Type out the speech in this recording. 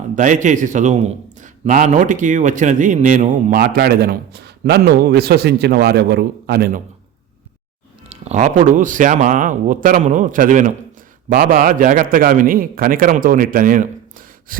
దయచేసి చదువుము. నా నోటికి వచ్చినది నేను మాట్లాడేదను. నన్ను విశ్వసించిన వారెవరు అనెను. అప్పుడు శ్యామ ఉత్తరమును చదివెను. బాబా జాగ్రత్తగా విని కనికరముతో నిట్లనేను.